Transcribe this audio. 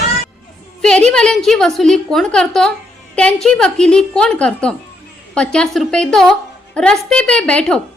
फेरीवाल्यांची वसुली कोण करतो? त्यांची वकिली कोण करतो? 50 रुपये दो, रस्ते पे बैठो.